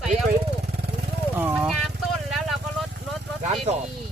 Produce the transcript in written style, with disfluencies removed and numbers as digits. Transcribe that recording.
ใส่เอาลูก อ๋อ มันงามต้นแล้วเราก็ลดเคมี